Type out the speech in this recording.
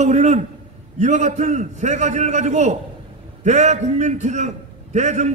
우리는 이와 같은 세 가지를 가지고 대국민투쟁, 대정부.